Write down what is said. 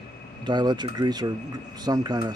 Dielectric grease or some kind of